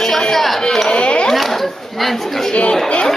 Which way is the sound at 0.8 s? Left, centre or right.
Left.